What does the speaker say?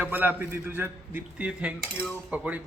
Table આપી દીધું છે. Deepti, thank you. Pakodi.